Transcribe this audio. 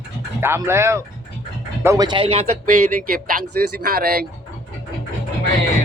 จำแล้ว ต้องไปใช้งานสักปีหนึ่งเก็บตังค์ซื้อ15แรง ไม่